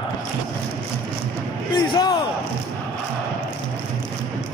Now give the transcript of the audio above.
必胜！